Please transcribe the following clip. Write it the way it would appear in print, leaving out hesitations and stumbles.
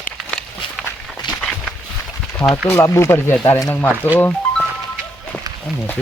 ખાતું લાવવું પડશે અત્યારે, એને માર તો.